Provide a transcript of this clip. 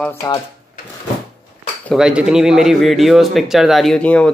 साथ। तो गाइस जितनी भी मेरी वीडियोस पिक्चर्स आ रही होती हैं वो।